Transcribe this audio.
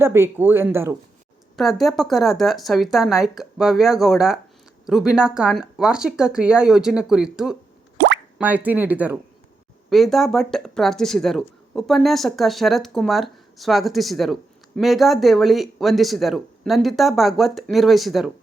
ನೀಡಬೇಕು ಎಂದರು. ಪ್ರಾಧ್ಯಾಪಕರಾದ ಸವಿತಾ ನಾಯ್ಕ, ಭವ್ಯಗೌಡ, ರುಬೀನಾ ಖಾನ್ ವಾರ್ಷಿಕ ಕ್ರಿಯಾ ಯೋಜನೆ ಕುರಿತು ಮಾಹಿತಿ ನೀಡಿದರು. ವೇದಾ ಭಟ್ ಪ್ರಾರ್ಥಿಸಿದರು. ಉಪನ್ಯಾಸಕ ಶರತ್ ಕುಮಾರ್ ಸ್ವಾಗತಿಸಿದರು. ಮೇಘಾ ದೇವಳಿ ವಂದಿಸಿದರು. ನಂದಿತಾ ಭಾಗವತ್ ನಿರ್ವಹಿಸಿದರು.